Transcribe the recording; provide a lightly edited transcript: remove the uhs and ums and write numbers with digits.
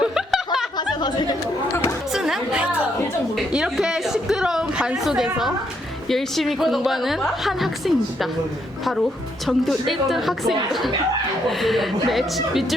다시 다시. 수능 이렇게 시끄러운 반 속에서 열심히 공부하는 한 학생이 있다. 바로 전교 1등 학생이다. 네, 밑줄.